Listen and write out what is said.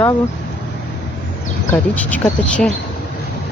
Яка річечка тече.